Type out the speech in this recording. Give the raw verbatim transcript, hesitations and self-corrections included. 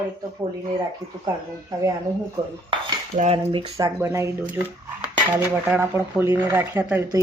એક તો ફોલીને રાખ્યું હતું કાલનું, હવે આનું શું કરું? એટલે આનું મિક્સ શાક બનાવી દઉં છું. કાલે વટાણા પણ ફોલીને રાખ્યા હતા, તો.